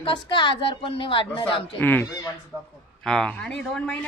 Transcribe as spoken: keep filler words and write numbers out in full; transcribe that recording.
कस काय आजार पण नाही वाढणार आहे आमच्या इथे. हम्म. हा. आणि दोन महिने.